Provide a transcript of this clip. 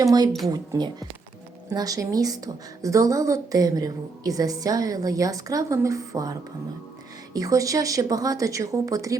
Майбутнє. Наше місто здолало темряву і засяяло яскравими фарбами. І хоча ще багато чого потрібно.